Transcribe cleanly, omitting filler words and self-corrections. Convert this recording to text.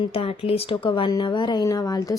At least ఒక 1 hour అయినా వాళ్ళతో.